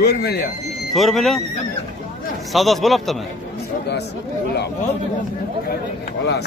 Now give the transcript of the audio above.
4 million. 4 million? Savdosi bo'lyaptimi? Savdosi bo'ladi. Olasiz.